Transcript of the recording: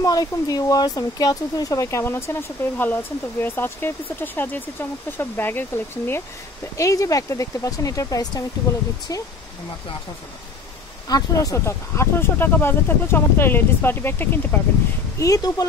আসসালামু আলাইকুম ভিউয়ার্স, আমি কেয়া চৌধুরী। সবাই কেমন আছেন? আশা করি ভালো আছেন। তো ভিউয়ার্স, আজকের এপিসোডটা সাজিয়েছি চমৎকার সব ব্যাগের কালেকশন নিয়ে। তো এই যে ব্যাগটা দেখতে পাচ্ছেন, এটার প্রাইসটা আমি একটু বলে দিচ্ছি, মাত্র 1800 টাকা। 1800 টাকা। 1800 টাকা বাজেট থাকলে চমৎকার লেডিস পার্টি ব্যাগটা কিনতে পারবেন। ঈদ উপলক্ষে।